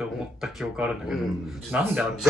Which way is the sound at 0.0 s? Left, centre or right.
Centre.